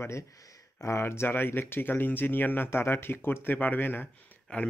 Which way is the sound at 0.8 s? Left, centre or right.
Left.